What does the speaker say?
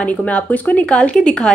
को मैं आपको इसको निकाल के दिखा।